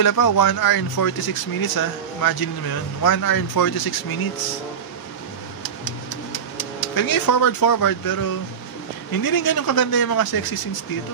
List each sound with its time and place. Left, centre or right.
0.0 s speech: left
5.6 s a sound: left
9.1 s speech: left